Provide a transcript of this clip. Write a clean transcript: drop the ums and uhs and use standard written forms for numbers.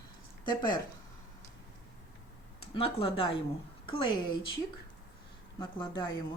Тепер накладаємо клейчик, накладаємо.